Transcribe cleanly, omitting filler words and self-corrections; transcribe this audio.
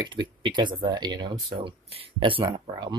because of that, you know, so that's not a problem.